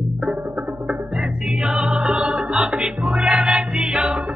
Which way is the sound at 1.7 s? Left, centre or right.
Centre.